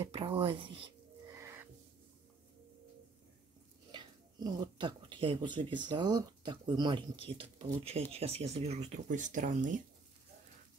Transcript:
Пролазий. Ну, вот так вот я его завязала. Вот такой маленький этот получается. Сейчас я завяжу с другой стороны.